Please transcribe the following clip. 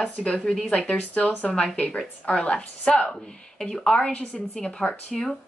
Us to go through these, like there's still some of my favorites are left. So if you are interested in seeing a part 2,